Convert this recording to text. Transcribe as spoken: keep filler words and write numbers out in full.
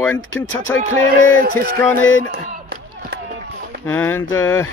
And can Tutto clear it? It's gone in. And uh,